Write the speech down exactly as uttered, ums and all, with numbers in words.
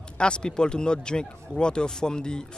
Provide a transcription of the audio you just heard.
Ask people to not drink water from the.